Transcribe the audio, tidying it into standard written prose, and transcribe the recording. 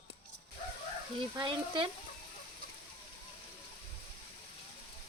Refined তেল।